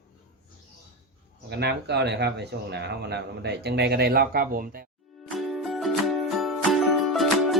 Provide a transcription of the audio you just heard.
มันก็น้ำเก่าเลยครับในช่วงหนาเขามานับแล้วมันได้จังใดก็ได้ล็อกครับผมแต่